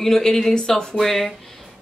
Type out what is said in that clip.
Editing software.